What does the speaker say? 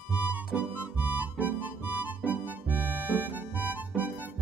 (no speech)